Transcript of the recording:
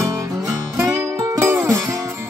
(no speech)